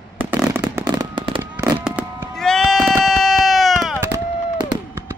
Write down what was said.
Yeah!